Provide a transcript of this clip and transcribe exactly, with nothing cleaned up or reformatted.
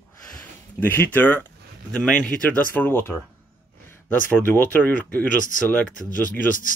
The heater, the main heater, that's for water. That's for the water. You, you just select, just you just.